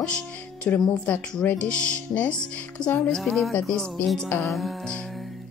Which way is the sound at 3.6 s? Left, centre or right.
Centre.